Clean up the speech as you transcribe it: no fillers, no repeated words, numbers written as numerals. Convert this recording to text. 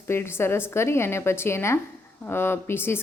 Spread સરસ કરી અને પછી એના પીસીસ.